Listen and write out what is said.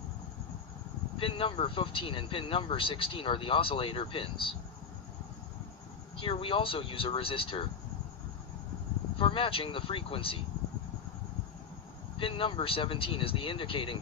Pin number 15 and pin number 16 are the oscillator pins. Here we also use a resistor for matching the frequency. Pin number 17 is the indicating